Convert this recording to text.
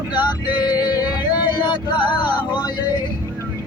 রাতে একা হয়ে।